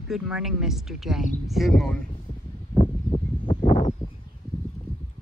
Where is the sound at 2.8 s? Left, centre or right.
Left.